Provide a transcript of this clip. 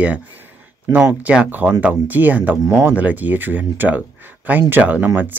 Nọ cha khòn đồng chia đồng mò nữa là chỉ chuyện trở cái trở nó mà.